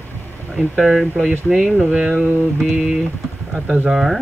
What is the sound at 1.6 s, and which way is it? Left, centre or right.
Speech, right.